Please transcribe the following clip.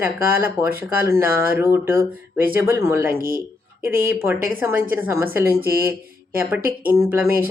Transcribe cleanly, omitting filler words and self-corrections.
రకాల పోషకాలున్న route vegetable ముల్లంగి. ఇది పొట్టకి సంబంధించిన సమస్యల నుంచి, హెపటిక్ ఇన్ఫ్లమేషన్.